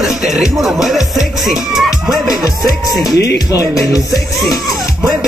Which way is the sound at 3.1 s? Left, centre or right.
Left.